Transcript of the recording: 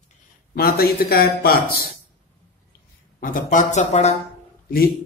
मग आता इथं काय 5, मग आता 5चा पाढा लिही.